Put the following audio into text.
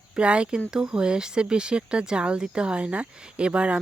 প্রায় কিন্তু হয়ে এসছে, বেশি একটা জাল দিতে হয় না। এবার।